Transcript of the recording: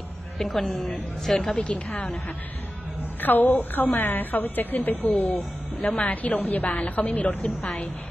เป็นคนเชิญเขาไปกินข้าวนะคะ เขาเข้ามาเขาจะขึ้นไปภูแล้วมาที่โรงพยาบาลแล้วเขาไม่มีรถขึ้นไป